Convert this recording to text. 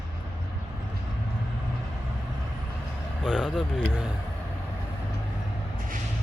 Bayağı da büyük ha.